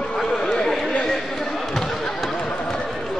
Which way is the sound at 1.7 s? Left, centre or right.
Centre.